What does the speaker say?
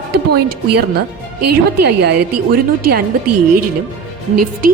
10 point ഉയർന്ന് 75,157-നും Nifty.